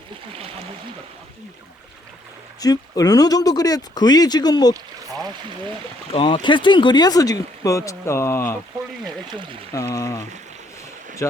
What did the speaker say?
지금 어느 정도 거리에 거의 지금 뭐 45. 캐스팅 거리에서 지금 뭐 폴링의 액션비. 자.